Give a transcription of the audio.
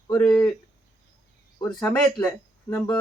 ஒரு சமயத்தில் நம்ம.